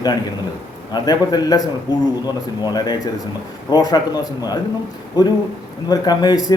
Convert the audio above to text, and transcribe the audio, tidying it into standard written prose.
കാണിക്കണം എന്നുള്ളത്. അതേപോലത്തെ എല്ലാ സിനിമ, പുഴു എന്ന് പറഞ്ഞ സിനിമ വളരെ ചെറിയ സിനിമ, റോഷാക്ക് എന്ന് പറഞ്ഞ സിനിമ, അതിനൊന്നും ഒരു എന്താ പറയുക കമേഴ്സ്യൽ.